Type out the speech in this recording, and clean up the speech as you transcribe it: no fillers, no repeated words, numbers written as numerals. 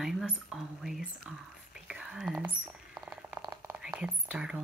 Mine was always off because I get startled.